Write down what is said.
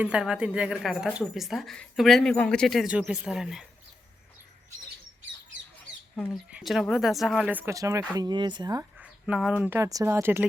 దీని తర్వాత ఇంటి దగ్గర కడతా చూపిస్తా. ఇప్పుడైతే మీకు వంగ చెట్టు అయితే చూపిస్తారండి. వచ్చినప్పుడు దసరా హాలిడేస్కి వచ్చినప్పుడు ఇక్కడ వేసా నారు ఉంటే అటు సైడ్ ఆ చెట్లు.